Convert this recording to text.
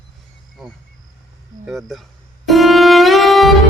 এবার দাও।